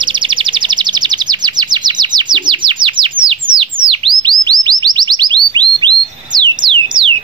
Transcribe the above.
(no speech)